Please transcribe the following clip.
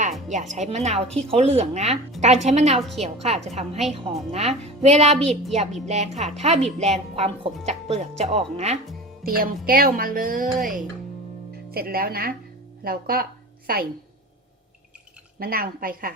อย่าใช้มะนาวที่เขาเหลืองนะ การใช้มะนาวเขียวค่ะ จะทำให้หอมนะ เวลาบีบอย่าบีบแรงค่ะ ถ้าบีบแรงความขมจากเปลือกจะออกนะ เตรียมแก้วมาเลย เสร็จแล้วนะ เราก็ใส่ มะนาวลงไปค่ะ